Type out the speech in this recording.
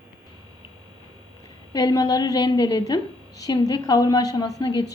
Elmaları rendeledim. Şimdi kavurma aşamasına geçiyorum.